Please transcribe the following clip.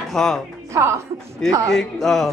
था। था। एक एक था।